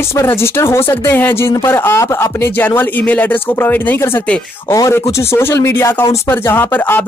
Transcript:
पर रजिस्टर हो सकते हैं जिन पर आप अपने genuine email address को प्रोवाइड नहीं कर सकते, और कुछ social media accounts पर जहां पर आप।